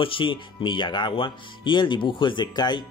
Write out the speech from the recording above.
Yoshi Miyagawa y el dibujo es de Kai.